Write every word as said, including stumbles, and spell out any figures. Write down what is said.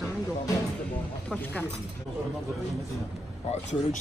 Yoxdur. Toçka. Çörək.